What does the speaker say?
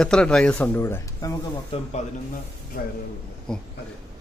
എത്ര ഡ്രയേഴ്സ് ഉണ്ട് ഇവിടെ? നമുക്ക് മൊത്തം 11 ഡ്രയറുകളുണ്ട്. അതെ.